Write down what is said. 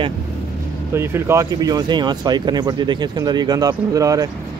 तो ये फिलका की भी जो है यहाँ सफाई करनी पड़ती है। देखिए इसके अंदर ये गंद आपको नज़र आ रहा है।